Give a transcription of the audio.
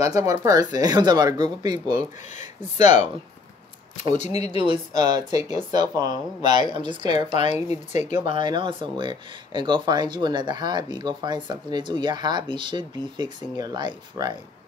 Not talking about a person. I'm talking about a group of people. So what you need to do is take your cell phone, right? I'm just clarifying. You need to take your behind on somewhere and go find you another hobby. Go find something to do. Your hobby should be fixing your life, right?